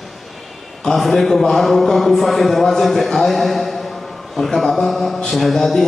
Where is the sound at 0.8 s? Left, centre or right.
Centre.